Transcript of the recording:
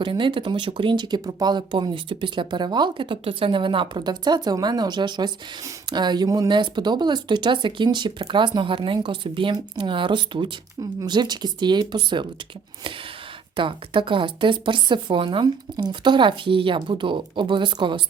Корінити, тому що корінчики пропали повністю після перевалки, тобто це не вина продавця, це у мене вже щось йому не сподобалось, в той час, як інші прекрасно, гарненько собі ростуть живчики з тієї посилочки. Так, така теж Персефона. Фотографії я буду обов'язково.